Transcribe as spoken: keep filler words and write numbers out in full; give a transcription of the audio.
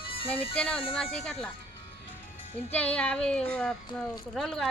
మేము ఇట్టనే ఉంది మా చీకట్ల ఇంతే అవి రోళ్ళు.